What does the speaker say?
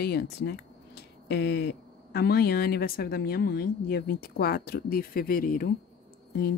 Antes, né? Amanhã é aniversário da minha mãe, dia 24 de fevereiro.